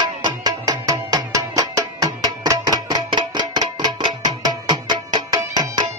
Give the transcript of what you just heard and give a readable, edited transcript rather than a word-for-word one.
(no speech)